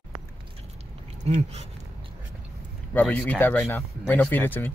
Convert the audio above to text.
Robert, you eat that right now. Wait, no, feed it to me.